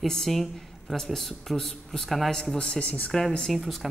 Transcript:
E sim para os canais que você se inscreve, sim para os canais.